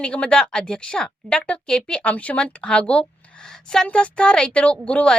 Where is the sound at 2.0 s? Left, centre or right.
Left; by 3.8 s centre.